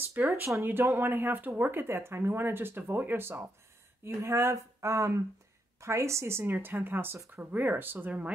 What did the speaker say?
Spiritual, and you don't want to have to work at that time. You want to just devote yourself. You have Pisces in your 10th house of career, so there might